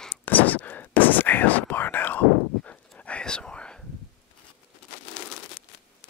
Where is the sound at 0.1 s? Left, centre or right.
Left.